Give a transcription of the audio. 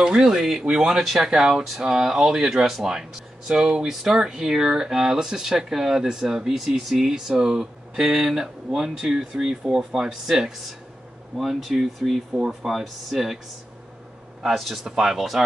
So really, we want to check out all the address lines. So we start here. Let's just check this VCC. So pin 1, 2, 3, 4, 5, 6. 1, 2, 3, 4, 5, 6. That's just the 5 volts. All